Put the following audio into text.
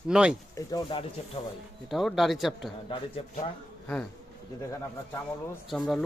9। এটাও দাড়ি চেপটা ভাই। এটাও দাড়ি চ্যাপটা। হ্যাঁ, দাড়ি চেপটা। হ্যাঁ। এই যে দেখেন আপনার চামলুস। চামড়া।